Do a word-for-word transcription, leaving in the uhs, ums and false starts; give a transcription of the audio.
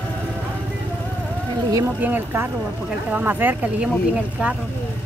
Elegimos bien el carro, porque el que va más cerca, elegimos bien el carro.